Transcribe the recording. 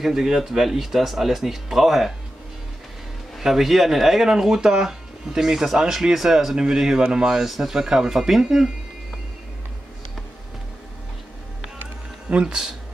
Integriert, weil ich das alles nicht brauche. Ich habe hier einen eigenen Router, mit dem ich das anschließe, also den würde ich über ein normales Netzwerkkabel verbinden. Und